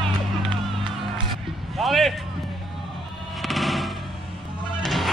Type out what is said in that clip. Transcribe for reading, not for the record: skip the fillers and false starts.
Dale.